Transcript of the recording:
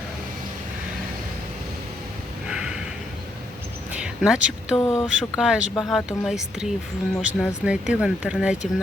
Начебто шукаєш, багато майстрів можна знайти в інтернеті.